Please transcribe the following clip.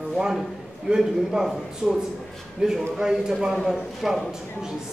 Wanda, iwe ndiwe mbavha, tsotsi, nezvawakaita pamba ipapo tiri kuzviziva.